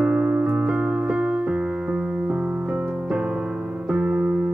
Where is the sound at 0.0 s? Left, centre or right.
Centre.